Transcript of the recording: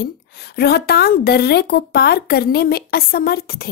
रोहतांग दर्रे को पार करने में असमर्थ थे।